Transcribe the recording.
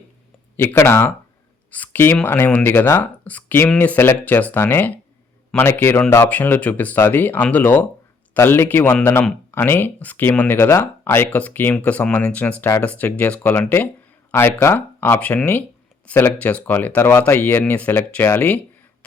ఇక్కడ స్కీమ్ అనే ఉంది కదా, స్కీమ్ని సెలెక్ట్ చేస్తానే మనకి రెండు ఆప్షన్లు చూపిస్తుంది. అందులో తల్లికి వందనం అని స్కీమ్ ఉంది కదా, ఆ యొక్క స్కీమ్కి సంబంధించిన స్టేటస్ చెక్ చేసుకోవాలంటే ఆ యొక్క ఆప్షన్ని సెలెక్ట్ చేసుకోవాలి. తర్వాత ఇయర్ని సెలెక్ట్ చేయాలి.